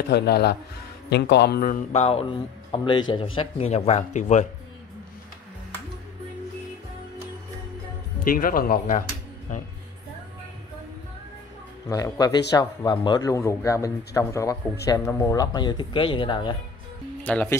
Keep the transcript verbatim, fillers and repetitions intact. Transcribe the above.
Thời này là những con âm bao âm ly chạy sổ sắt nghe nhạc vàng tuyệt vời, tiếng rất là ngọt ngào. Đấy. Rồi em quay phía sau và mở luôn ruột ra bên trong cho các bác cùng xem nó mô lóc nó như thiết kế như thế nào nha. Đây là phía.